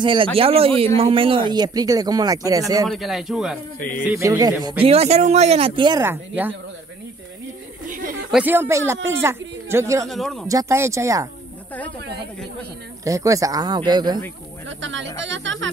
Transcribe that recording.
El diablo y más o menos y explíquele cómo la quiere hacer. Mejor que la de Sugar. Sí, porque yo iba a hacer un hoyo en la tierra. Ya. Pues sí, hombre, y la pizza. Yo quiero. Ya está hecha ya. Ya está hecha, pero falta que se cueza. Que se cueza. Ah, ok, ok. Los tamalitos ya están.